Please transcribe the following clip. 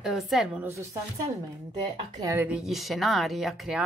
Servono sostanzialmente a creare degli scenari, a creare